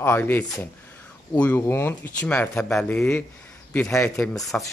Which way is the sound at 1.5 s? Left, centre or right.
Left.